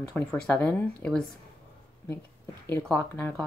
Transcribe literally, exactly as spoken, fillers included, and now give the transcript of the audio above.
twenty-four seven. It was like eight o'clock, nine o'clock.